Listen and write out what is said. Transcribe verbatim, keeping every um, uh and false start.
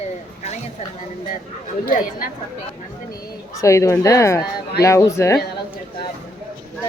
கலைஞர் sir நின்றார். என்ன சாப்பிட்டீங்க நந்தினி? ஸோ இது வந்து ப்ளவுஸு. அளவுக்கு இருக்கா?